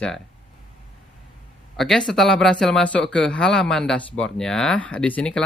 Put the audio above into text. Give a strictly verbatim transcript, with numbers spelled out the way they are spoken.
Oke, setelah berhasil masuk ke halaman dashboardnya, di sini kalian